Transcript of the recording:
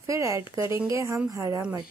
फिर ऐड करेंगे हम हरा मटर।